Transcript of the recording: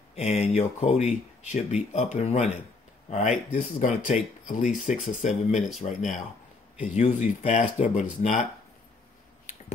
And your Kodi should be up and running. All right, this is going to take at least 6 or 7 minutes right now. It's usually faster, but it's not.